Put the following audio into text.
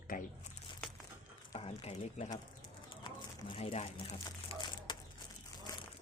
ไก่ อาหารไก่เล็กนะครับ มาให้ได้นะครับ